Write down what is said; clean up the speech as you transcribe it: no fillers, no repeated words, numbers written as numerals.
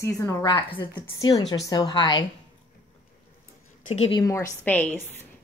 Seasonal rack, because the ceilings are so high, to give you more space.